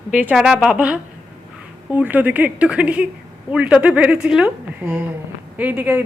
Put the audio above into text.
বেচারা বাবা উল্টো দিকে একটুখানি উল্টাতে পেরেছিল। এইদিকে।